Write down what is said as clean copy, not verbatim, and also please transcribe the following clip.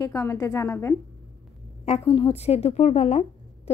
কমেন্টে জানাবেন। এখন হচ্ছে দুপুরবেলা। তো।